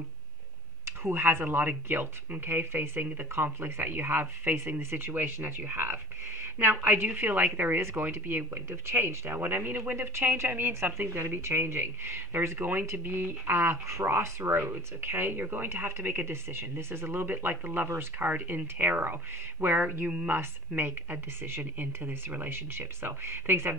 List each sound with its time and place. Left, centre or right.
0.8 s speech: right